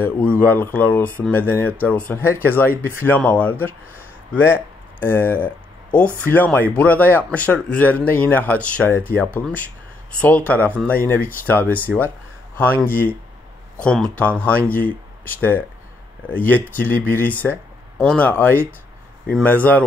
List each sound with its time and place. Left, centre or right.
0.0 s speech: centre
5.0 s speech: centre